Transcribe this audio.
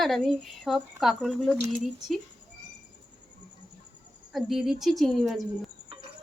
আর আমি সব কাঁকরোলগুলো দিয়ে দিচ্ছি, আর দিয়ে দিচ্ছি চিংড়ি মাছগুলো।